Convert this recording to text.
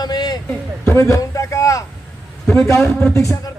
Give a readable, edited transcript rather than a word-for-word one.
तुम्ही देऊन टाका. तुम्ही काहून प्रतीक्षा करता?